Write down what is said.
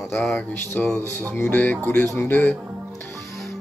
A tak, víš co, zase z nudy, kudy z nudy.